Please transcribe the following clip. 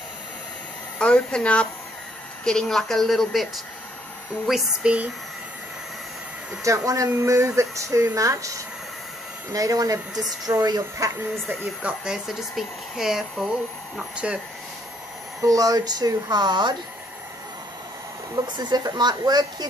Open up, getting like a little bit wispy. You don't want to move it too much. You know, you don't want to destroy your patterns that you've got there, so just be careful not to blow too hard. It looks as if it might work, you